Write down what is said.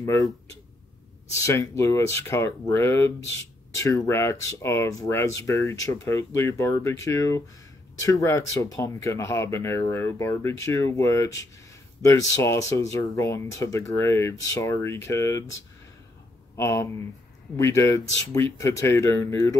Smoked St. Louis cut ribs, 2 racks of raspberry chipotle barbecue, 2 racks of pumpkin habanero barbecue, which those sauces are going to the grave. Sorry, kids. We did sweet potato noodles.